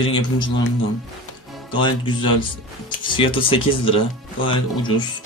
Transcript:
Yapımcılarından. Gayet güzel. Fiyatı 8 lira. Gayet ucuz.